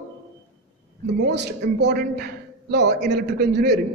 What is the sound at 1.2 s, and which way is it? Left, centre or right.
A man's voice, right.